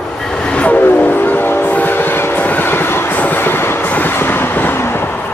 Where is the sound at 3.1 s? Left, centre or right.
Left.